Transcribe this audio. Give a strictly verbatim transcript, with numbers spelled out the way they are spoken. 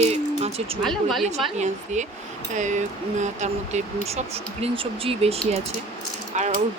মাছের ঝোল করে দিয়েছি পেঁয়াজ দিয়ে, তার মধ্যে সব গ্রিন সবজিই বেশি আছে। আর ওর।